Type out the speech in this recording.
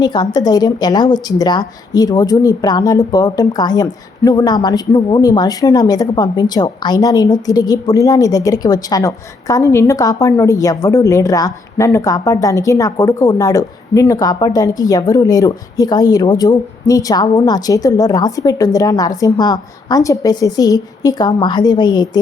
నీకు అంత ధైర్యం ఎలా వచ్చిందిరా? ఈరోజు నీ ప్రాణాలు పోవటం ఖాయం. నువ్వు నీ మనుషులు నా మీదకు పంపించావు. అయినా నేను తిరిగి పులిలా నీ దగ్గరికి వచ్చాను. కానీ నిన్ను కాపాడినోడు ఎవ్వడూ లేడురా. నన్ను కాపాడడానికి నా కొడుకు ఉన్నాడు, నిన్ను కాపాడడానికి ఎవ్వరూ లేరు. ఇక ఈరోజు నీ చావు నా చేతుల్లో రాసి పెట్టుందిరా నరసింహ అని చెప్పేసేసి ఇక మహదేవయ్య అయితే.